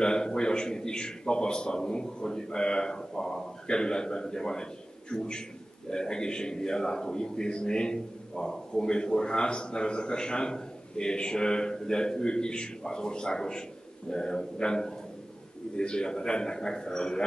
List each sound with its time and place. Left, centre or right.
0.0 s a man's voice: centre